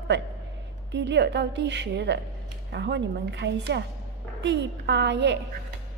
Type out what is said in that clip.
本第6到第10的，然后你们看一下第8页。